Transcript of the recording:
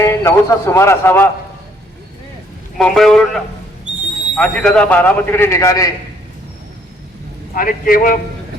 9चा सुमार असावा. मुंबईवरून अजितदादा बारामतीकडे निघाले आणि केवळ.